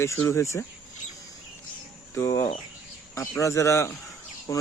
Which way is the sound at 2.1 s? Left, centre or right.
Left.